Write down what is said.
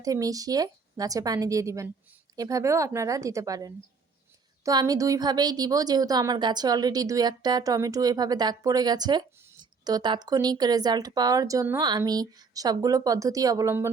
মিশিয়ে গাছে পানি দিয়ে দিবেন। এভাবেও আপনারা দিতে পারেন। তো আমি দুইভাবেই দিব, যেহেতু আমার গাছে অলরেডি দুই একটা টমেটো এভাবে দাগ পড়ে গেছে। তো তাৎক্ষণিক রেজাল্ট পাওয়ার জন্য আমি সবগুলো পদ্ধতি অবলম্বন।